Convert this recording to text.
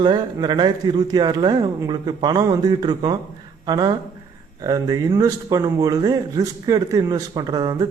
இந்த 2026 உங்களுக்கு பணம் வந்துக்கிட்டு இருக்கும். ஆனால் அந்த இன்வெஸ்ட் பண்ணும்பொழுது ரிஸ்க் எடுத்து இன்வெஸ்ட் பண்ணுறதை வந்து